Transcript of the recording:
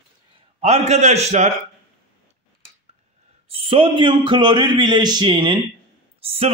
Arkadaşlar, sodyum klorür bileşiğinin sıvı